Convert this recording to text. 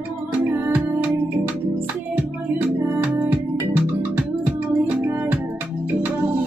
Stand on you guys, you was only higher. You brought me.